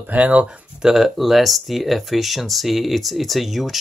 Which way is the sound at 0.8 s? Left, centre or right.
Centre.